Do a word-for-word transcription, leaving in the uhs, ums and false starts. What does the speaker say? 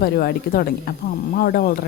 പരിപാടിക്ക് തുടങ്ങി. അപ്പോൾ അമ്മ അവിടെ ഓൾറെഡി.